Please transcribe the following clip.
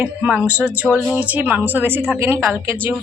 মাংসের ঝোল নিয়েছি, মাংস বেশি থাকেনি কালকের যেহেতু।